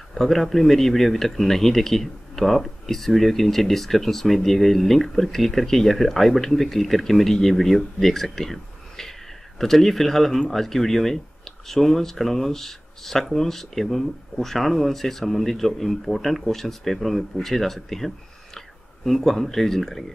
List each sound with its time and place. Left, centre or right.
0.1 s speech: centre